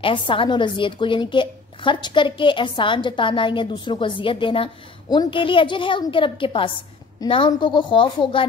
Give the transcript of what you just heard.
एहसान और अज़ियत को, यानी कि खर्च करके एहसान जताना या दूसरों को अज़ियत देना, उनके लिए अजर है उनके रब के पास। ना उनको कोई खौफ होगा।